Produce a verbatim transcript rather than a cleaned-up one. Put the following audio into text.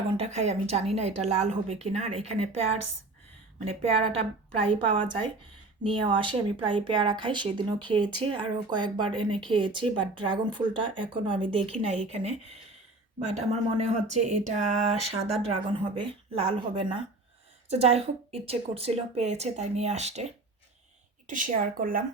ড্রাগনটা খাই, আমি জানি না এটা লাল হবে কি না। আর এখানে পেয়ার্স মানে পেয়ারাটা প্রায়ই পাওয়া যায়, নিয়েও আসে, আমি প্রায় পেয়ারা খাই, সেদিনও খেয়েছি, আরও কয়েকবার এনে খেয়েছি। বাট ড্রাগন ফুলটা এখনও আমি দেখি নাই এখানে। বাট আমার মনে হচ্ছে এটা সাদা ড্রাগন হবে, লাল হবে না। তো যাই হোক, ইচ্ছে করছিল, পেয়েছে, তাই নিয়ে আসতে একটু শেয়ার করলাম।